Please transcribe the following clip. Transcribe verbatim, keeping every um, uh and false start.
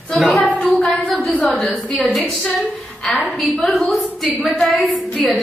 So we have two kinds of disorders, the addiction and people who stigmatize the addiction.